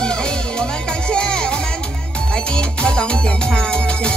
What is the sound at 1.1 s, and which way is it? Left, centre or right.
Music, centre.